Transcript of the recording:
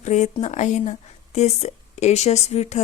प्रयत्न आहे ना, ते यशस्वी.